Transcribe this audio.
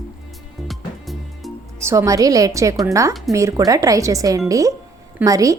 So మరి late చేయకుండా మీరు కూడా ట్రై చేసేయండి. మరి.